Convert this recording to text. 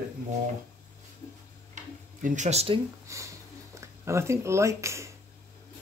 Bit more interesting. And I think, like